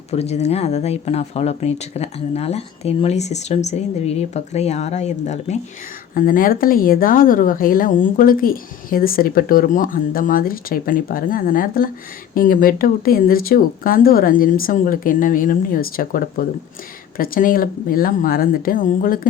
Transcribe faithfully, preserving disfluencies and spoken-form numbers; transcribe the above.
புரிஞ்சுதுங்க. அதை தான் இப்போ நான் ஃபாலோ பண்ணிகிட்ருக்கிறேன். அதனால் தேன்மொழி சிஸ்டரும் சரி, இந்த வீடியோ பார்க்குற யாராக இருந்தாலுமே அந்த நேரத்தில் ஏதாவது ஒரு வகையில் உங்களுக்கு எது சரிப்பட்டு வருமோ அந்த மாதிரி ட்ரை பண்ணி பாருங்கள். அந்த நேரத்தில் நீங்கள் பெட்டை விட்டு எந்திரிச்சு உட்காந்து ஒரு அஞ்சு நிமிஷம் உங்களுக்கு என்ன வேணும்னு யோசித்தா கூட போதும். பிரச்சனைகளை எல்லாம் மறந்துட்டு உங்களுக்கு.